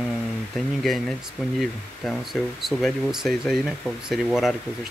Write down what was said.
Não tem ninguém, né, disponível. Então, se eu souber de vocês aí, né, qual seria o horário que vocês